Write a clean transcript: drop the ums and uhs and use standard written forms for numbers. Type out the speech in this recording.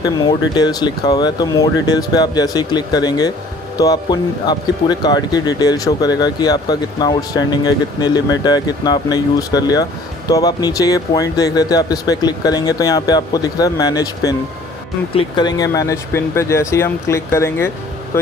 पे more details लिखा हुआ है, तो मोर डिटेल्स पे आप जैसे ही क्लिक करेंगे तो आपको आपकी पूरे कार्ड की डिटेल शो करेगा कि आपका कितना आउटस्टैंडिंग है, कितनी लिमिट है, कितना आपने यूज़ कर लिया। तो अब आप नीचे ये पॉइंट देख रहे थे, आप इस पर क्लिक करेंगे तो यहाँ पे आपको दिख रहा है मैनेज पिन। हम क्लिक करेंगे मैनेज पिन पे, जैसे ही हम क्लिक करेंगे तो